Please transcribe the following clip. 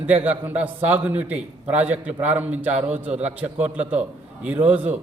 అంతేకాకుండా సాగునీటి ప్రాజెక్టులు ప్రారంభించి ఆ రోజు 1,00,000 కోట్లతో ఈరోజు.